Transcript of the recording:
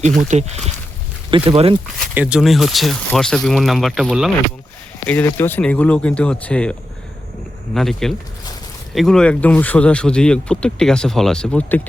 ইমোতে পেতে পারেন। এর জন্যই হচ্ছে হোয়াটসঅ্যাপ ইমোর নাম্বারটা বললাম। এবং এই যে দেখতে পাচ্ছেন এগুলোও কিন্তু হচ্ছে নারিকেল, এগুলো একদম সোজাসুজি, প্রত্যেকটি গাছে ফল আছে, প্রত্যেকটি।